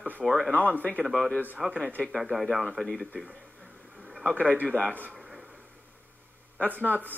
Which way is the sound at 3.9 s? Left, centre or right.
Centre.